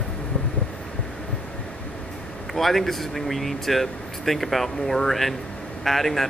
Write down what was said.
Well, I think this is something we need to think about more, and adding that